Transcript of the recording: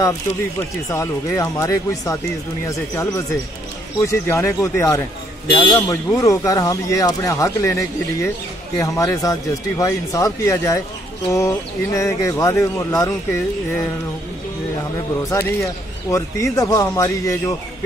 अब 24-25 साल हो गए, हमारे कुछ साथी इस दुनिया से चल बसे, कुछ जाने को तैयार हैं। लिहाजा मजबूर होकर हम ये अपने हक लेने के लिए कि हमारे साथ जस्टिफाई इंसाफ किया जाए, तो इनके वादे और लारों के हमें भरोसा नहीं है। और 3 दफ़ा हमारी ये जो।